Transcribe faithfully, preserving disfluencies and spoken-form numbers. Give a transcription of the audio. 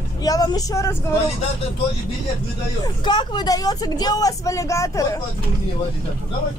Я вам еще раз говорю. Валидатор тоже билет выдает. Как выдается? Где у вас валидаторы? Вот возьму мне валидатор. Давай.